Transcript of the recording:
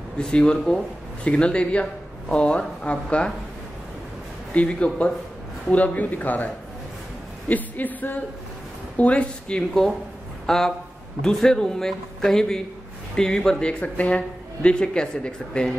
Receiver को signal दे दिया और आपका टीवी के ऊपर पूरा व्यू दिखा रहा है। इस पूरे स्कीम को आप दूसरे रूम में कहीं भी टीवी पर देख सकते हैं। देखिए कैसे देख सकते हैं।